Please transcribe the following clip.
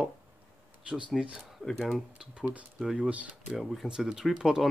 Just need again to put the US, yeah, we can say the tripod on.